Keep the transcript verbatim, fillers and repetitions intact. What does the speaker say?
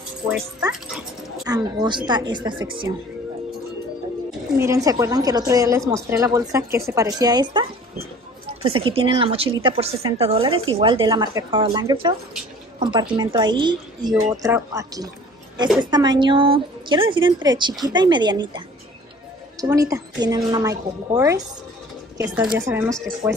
Cuesta angosta esta sección. Miren, ¿se acuerdan que el otro día les mostré la bolsa que se parecía a esta? Pues aquí tienen la mochilita por sesenta dólares, igual de la marca Karl Lagerfeld. Compartimento ahí y otra aquí. Este es tamaño, quiero decir, entre chiquita y medianita. Qué bonita. Tienen una Michael Kors, que estas ya sabemos que cuestan.